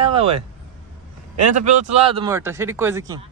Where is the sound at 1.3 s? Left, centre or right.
Right.